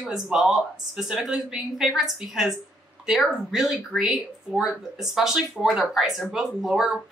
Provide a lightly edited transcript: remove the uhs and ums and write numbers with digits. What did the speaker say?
As well, specifically as being favorites, because they're really great for, especially for their price. They're both lower